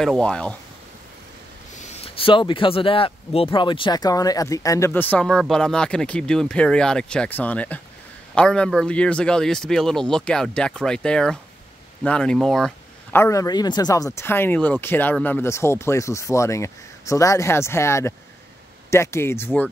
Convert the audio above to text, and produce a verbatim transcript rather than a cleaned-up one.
A while. So because of that, we'll probably check on it at the end of the summer, but I'm not gonna keep doing periodic checks on it. I remember years ago, there used to be a little lookout deck right there. Not anymore. I remember even since I was a tiny little kid, I remember this whole place was flooding. So that has had decades worth.